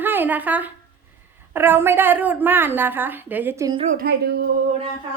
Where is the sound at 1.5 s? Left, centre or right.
Centre.